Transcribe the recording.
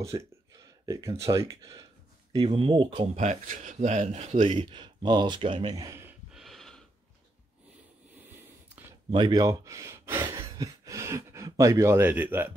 It can take, even more compact than the Mars Gaming. Maybe I'll edit that.